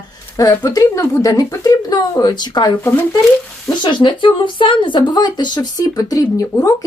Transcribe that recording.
Потрібно буде, не потрібно, чекаю коментарі. Ну що ж, на цьому все. Не забувайте, що всі потрібні уроки.